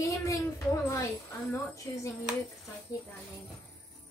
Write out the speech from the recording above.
Gaming for Life. I'm not choosing you because I hate that name.